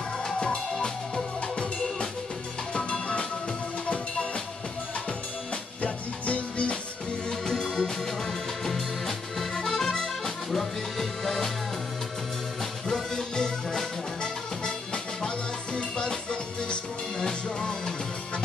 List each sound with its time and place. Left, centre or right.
0.2 s music: left
5.8 s music: left
7.2 s music: left
9.7 s accordion: centre
12.8 s music: centre
15.2 s music: left